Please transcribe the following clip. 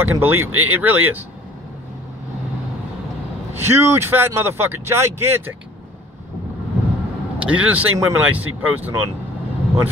Fucking believe it. It really is. Huge fat motherfucker. Gigantic. These are the same women I see posting on